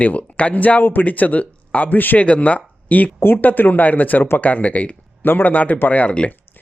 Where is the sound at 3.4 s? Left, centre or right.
Left.